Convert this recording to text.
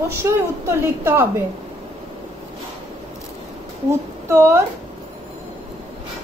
অবশ্যই উত্তর লিখতে হবে। উত্তর।